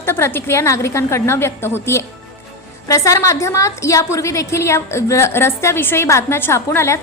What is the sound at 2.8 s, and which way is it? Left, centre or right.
A woman's voice, left.